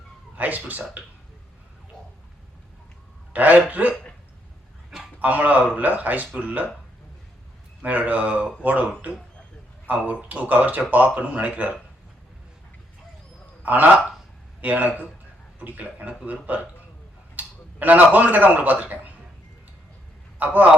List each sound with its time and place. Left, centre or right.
0.3 s speech: right
3.3 s speech: right
5.2 s speech: right
7.8 s speech: right
13.6 s a man's voice: right
20.4 s speech: right